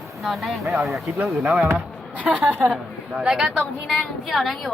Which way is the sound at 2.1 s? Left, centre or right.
Right.